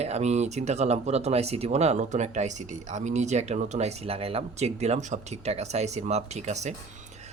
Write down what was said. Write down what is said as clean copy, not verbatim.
আমি চিন্তা করলাম পুরাতন আইসি দিব না, নতুন একটা আইসি দিই। আমি নিজে একটা নতুন আইসি লাগাইলাম, চেক দিলাম, সব ঠিকঠাক আছে, আইসির মাপ ঠিক আছে।